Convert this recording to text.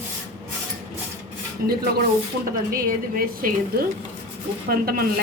ఇందులో కూడా ఉప్పు ఉంటుందండి, ఏది వేస్ట్ చేయొద్దు. ఉప్పు అంతా మనం.